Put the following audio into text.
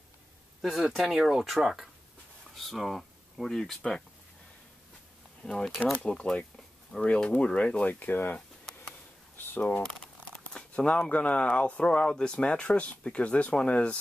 This is a 10-year-old truck, so what do you expect? You know, it cannot look like real wood, right? Like, so now I'll throw out this mattress because this one is